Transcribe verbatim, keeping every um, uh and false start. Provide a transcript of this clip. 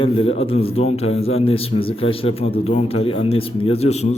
Yerlere adınızı, doğum tarihinizi, anne isminizi, karşı tarafın adı, doğum tarihi, anne ismini yazıyorsunuz.